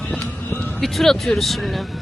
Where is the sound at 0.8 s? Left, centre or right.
Centre.